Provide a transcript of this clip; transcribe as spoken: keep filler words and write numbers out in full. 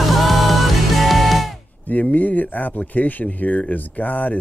The immediate application here is God is